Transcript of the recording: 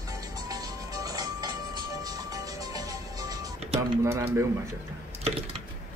일단 무난한 매운맛이었다.